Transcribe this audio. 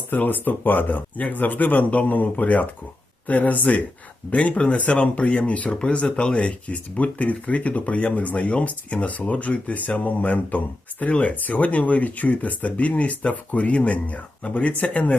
Листопада, як завжди в рандомному порядку. Терези. День принесе вам приємні сюрпризи та легкість. Будьте відкриті до приємних знайомств і насолоджуйтеся моментом. Стрілець. Сьогодні ви відчуєте стабільність та вкорінення. Наберіться енергії.